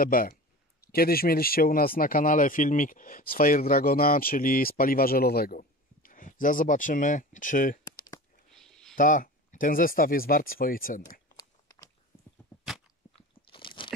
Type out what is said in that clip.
B. Kiedyś mieliście u nas na kanale filmik z Fire Dragona, czyli z paliwa żelowego. Zaraz zobaczymy, czy ten zestaw jest wart swojej ceny.